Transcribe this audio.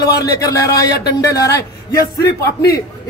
तलवार लेकर लहराए या डंडे लहराए, ये सिर्फ अपनी।